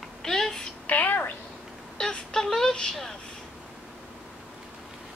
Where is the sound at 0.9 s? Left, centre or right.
Left.